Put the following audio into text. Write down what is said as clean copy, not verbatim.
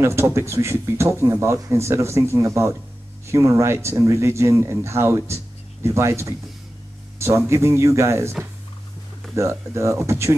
Of topics we should be talking about instead of thinking about human rights and religion and how it divides people. So I'm giving you guys the opportunity.